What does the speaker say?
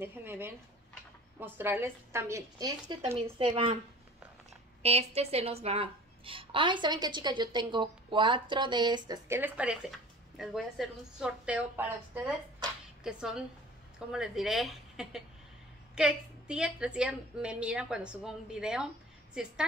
Déjenme ver, mostrarles también. Este también se va. Este se nos va. Ay, ¿saben qué, chicas? Yo tengo 4 de estas. ¿Qué les parece? Les voy a hacer un sorteo para ustedes que son, ¿cómo les diré? Que día tras día me miran cuando subo un video. Si están